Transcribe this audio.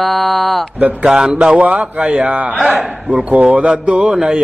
Dadkaan dhawaaqaya dhulkooda doonaya.